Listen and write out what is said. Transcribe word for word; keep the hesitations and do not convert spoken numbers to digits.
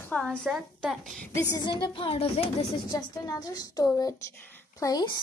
Closet that this isn't a part of it. This is just another storage place.